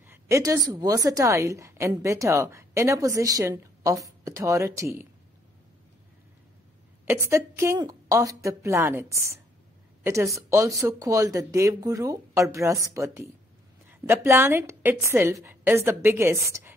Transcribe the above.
It is versatile and better in a position of authority. It's the king of the planets. It is also called the Devguru or Brihaspati. The planet itself is the biggest.